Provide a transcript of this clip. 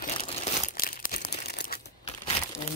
And